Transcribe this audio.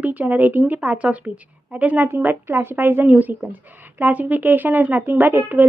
Be generating the parts of speech. That is nothing but classifies the new sequence. Classification is nothing but it will